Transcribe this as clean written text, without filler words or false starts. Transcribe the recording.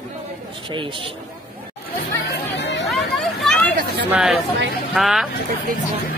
Sheesh. Smile. Ha?